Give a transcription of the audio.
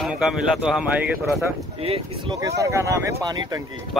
मौका मिला तो हम आएंगे थोड़ा सा। ये इस लोकेशन का नाम है पानी टंकी।